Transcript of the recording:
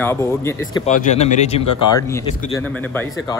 अब हो गया। इसके पास जो है ना मेरे जिम का कार्ड नहीं है, इसको जो है ना मैंने भाई से कार्ड।